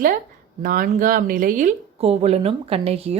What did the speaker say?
நான்காம் நிலையில் கோவலனும் கண்ணகியும்.